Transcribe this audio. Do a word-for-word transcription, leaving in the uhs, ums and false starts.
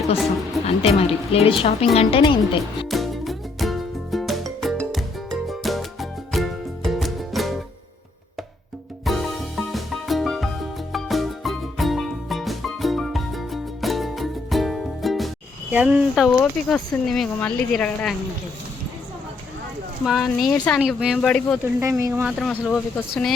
వస్తాం అంతే మరి. లేడీస్ షాపింగ్ అంటేనే ఇంతే. ఎంత ఓపిక వస్తుంది మీకు మళ్ళీ తిరగడానికి. మా నీరసానికి మేము పడిపోతుంటే మీకు మాత్రం అసలు ఓపిక వస్తూనే.